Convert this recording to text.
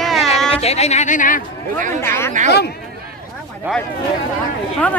Chị đây nè, đây nè. Đường nào. Rồi.